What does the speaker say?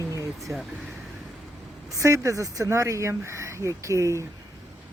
Змінюється. Все йде за сценарієм, який